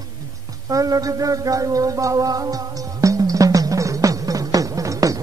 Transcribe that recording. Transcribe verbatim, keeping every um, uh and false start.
અલગ જગાયો બાવા.